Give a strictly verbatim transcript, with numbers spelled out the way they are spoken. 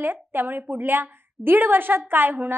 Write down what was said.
त्यामुळे पुढल्या दीड वर्षात काय होणार?